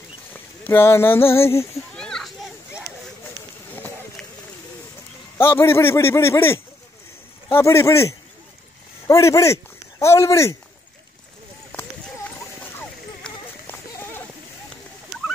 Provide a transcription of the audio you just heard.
പ്രാണനായി. ആ പിടി പിടി പിടി പിടി പിടി. ആ പിടി പിടി പിടി പിടി. ആ വിളി പിടി.